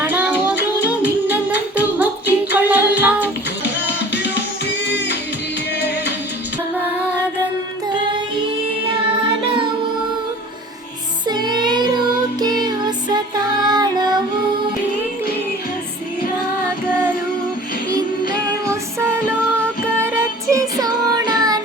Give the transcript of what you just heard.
ಹೋದ್ರು ನಿನ್ನನ್ನಂತೂ ಒಪ್ಪಿಕೊಳ್ಳಲ್ಲ. ವಾದಂತ ಈ ಯಾನವು ಸೇರೋಕೆ ಹೊಸ ತಾಣವು, ಪ್ರೀತಿ ಹಸಿರಾಗಲು ಇನ್ನು ಹೊಸ ಲೋಕ ರಚಿಸೋಣ.